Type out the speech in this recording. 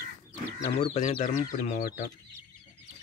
நம்ம ஊர் பார்த்திங்கன்னா தருமபுரி மாவட்டம்.